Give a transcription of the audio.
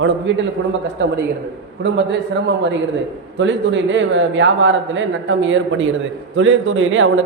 அவனுக்கு வீட்டில் குடும்ப கஷ்டம் வருகிறது, குடும்பத்திலே சிரமம் வருகிறது, தொழில்துறையிலே வியாபாரத்திலே நட்டம் ஏற்படுகிறது, தொழில்துறையிலே அவனுக்கு.